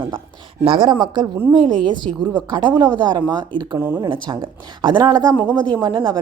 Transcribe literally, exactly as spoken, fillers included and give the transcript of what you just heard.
தான். நகர மக்கள் உண்மையிலேயே ஸ்ரீ குருவை கடவுள் அவதாரமாக இருக்கணும்னு நினச்சாங்க. அதனால தான் முகமதிய மன்னன் அவர்.